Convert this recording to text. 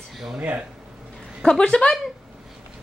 Don't yet. Come push the button.